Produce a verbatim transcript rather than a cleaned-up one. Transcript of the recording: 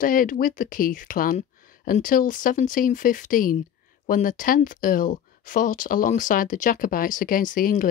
stayed with the Keith clan until seventeen fifteen, when the tenth Earl fought alongside the Jacobites against the English.